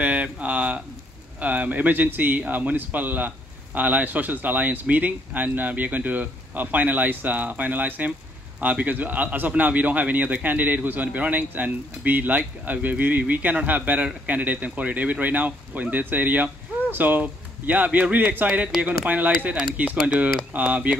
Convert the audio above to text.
Emergency Municipal Socialist Alliance meeting, and we are going to finalize him because as of now we don't have any other candidate who's going to be running, and we cannot have better candidate than Corey David right now for in this area. So yeah, we are really excited. We are going to finalize it, and he's going to we are.